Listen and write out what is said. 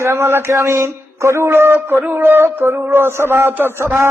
আকরামাল আকরামিন, করোড়ো করোড়ো করোড়ো সালাত সালাম।